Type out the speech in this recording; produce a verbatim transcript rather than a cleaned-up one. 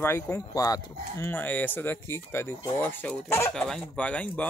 Vai com quatro. Uma é essa daqui que tá de costa, outra que tá lá, em, vai lá embaixo.